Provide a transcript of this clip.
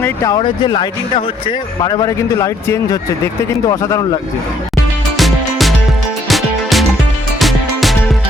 এই টাওয়ারের যে লাইটিংটা হচ্ছে, বারে বারে কিন্তু লাইট চেঞ্জ হচ্ছে, দেখতে কিন্তু অসাধারণ লাগছে।